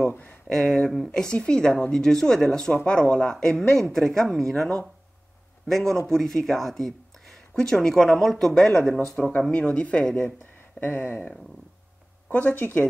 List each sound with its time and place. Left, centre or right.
0.1 s a sound: left
0.5 s speech: centre
1.2 s speech: centre
5.7 s speech: centre
9.1 s speech: left
10.8 s speech: left
12.3 s speech: left